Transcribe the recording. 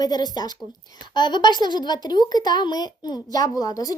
Робити розтяжку. Ви бачили вже два трюки, та ми, ну, я була досить.